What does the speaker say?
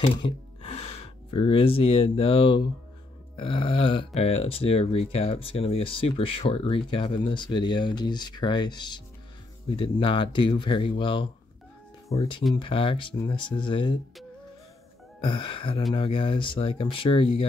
Virizion, no. Alright, let's do a recap. It's gonna be a super short recap in this video. Jesus Christ. We did not do very well. 14 packs and this is it. I don't know, guys. Like, I'm sure you